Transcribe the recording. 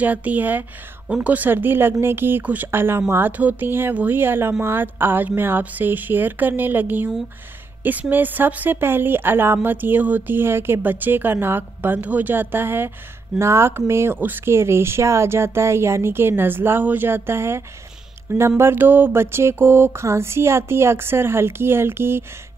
जाती है। उनको सर्दी लगने की कुछ अलामात होती हैं, वही अलामात आज मैं आपसे शेयर करने लगी हूँ। इसमें सबसे पहली अलामत ये होती है कि बच्चे का नाक बंद हो जाता है, नाक में उसके रेशा आ जाता है, यानी कि नज़ला हो जाता है। नंबर 2, बच्चे को खांसी आती है अक्सर हल्की हल्की।